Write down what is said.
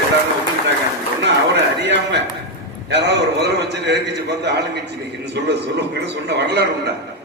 எல்லாரும் ஒத்துக்கிட்டாங்க அப்படின்னு சொன்னா அவரை அறியாம யாராவது ஒரு முதலமைச்சர் எதிர்கட்சி பார்த்து ஆளுங்கட்சி நீங்கன்னு சொல்லுவாங்கன்னு சொன்ன வரலாறு உண்டா?